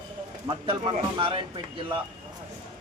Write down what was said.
మక్తల్ మండలం, నారాయణపేట జిల్లా.